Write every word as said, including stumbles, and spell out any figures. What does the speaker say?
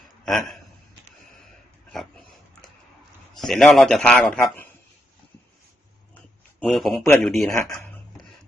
นะ ครับ เสร็จแล้วเราจะทาก่อนครับ มือผมเปื้อนอยู่ดีนะฮะ